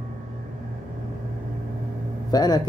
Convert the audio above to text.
فأنا.